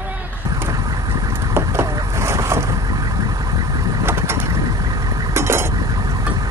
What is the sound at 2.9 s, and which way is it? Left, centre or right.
Vehicle, right.